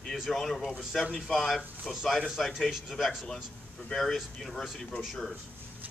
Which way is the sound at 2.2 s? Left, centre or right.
Centre.